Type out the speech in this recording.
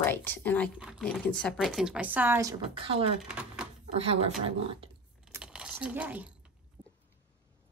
And I maybe can separate things by size or by color or however I want. So yay.